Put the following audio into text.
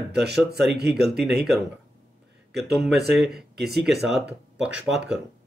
दशरथ सरीखी गलती नहीं करूंगा कि तुम में से किसी के साथ पक्षपात करूं।